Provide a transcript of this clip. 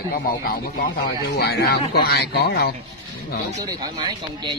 Có mộ cậu mới có thôi chứ ngoài ra không có ai có đâu. Đúng rồi. Chú cứ đi thoải mái, con che.